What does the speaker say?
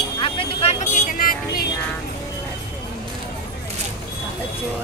आपके दुकान पर कितना आदमी?